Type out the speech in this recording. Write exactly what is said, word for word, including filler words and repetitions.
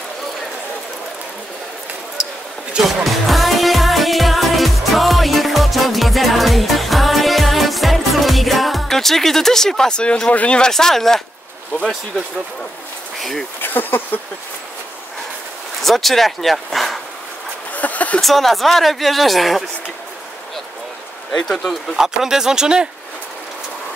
Aj, aj, aj, w twoich oczach widzę raj. Aj, aj, w sercu mi gra. Kluczyki to też ci pasują, to może uniwersalne. Bo weszli do środka. Z oczerechnia. Co, na zwarę bierzesz? Ej, to, to, to... A prąd jest włączony?